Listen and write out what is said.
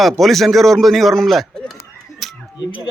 Police enquiry வரும்போது நீங்கள் வரணும்ல.